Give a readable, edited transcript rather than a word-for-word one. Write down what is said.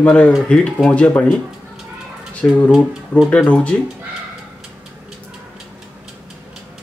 ମାନେ ହିଟ୍ ପହଞ୍ଚିବା ପାଇଁ ସେ ରୋଟେଟ୍ ହେଉଛି।